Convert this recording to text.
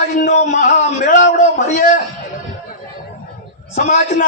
નો મહા મેળાવડો ભરીએ. સમાજના.